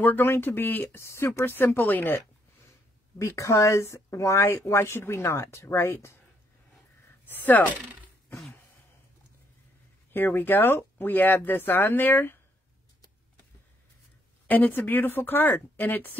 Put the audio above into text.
We're going to be super simpling it because why should we not, right? So here we go. We add this on there, and it's a beautiful card, and it's